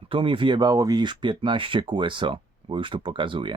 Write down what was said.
Tu mi wjebało, widzisz, 15 QSO, bo już tu pokazuję.